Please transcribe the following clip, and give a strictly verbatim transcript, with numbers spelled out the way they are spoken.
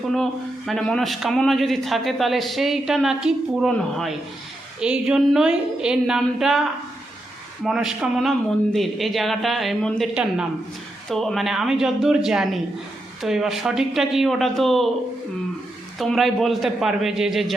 কোনো মানে মনস্কামনা যদি থাকে, তাহলে সেইটা নাকি পূরণ হয়। এই জন্যই এর নামটা মনস্কামনা মন্দির, এই জায়গাটা, এই মন্দিরটার নাম। তো মানে আমি যতদূর জানি, তো এবার সঠিকটা কি ওটা তো তোমরাই বলতে পারবে যে যে।